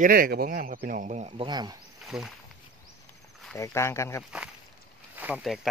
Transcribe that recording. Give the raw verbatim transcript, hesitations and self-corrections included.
เฮ็ดได้ก็บ่งามครับพี่น้องเบิ่งอะบ่งามเบิ่ง แตกต่างกันครับ ความแตกต่าง